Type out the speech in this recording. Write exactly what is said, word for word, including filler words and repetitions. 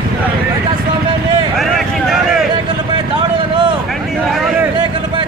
ప్రజాస్వామ్యాన్ని విలేకరులపై దాడులను, విలేకరులపై.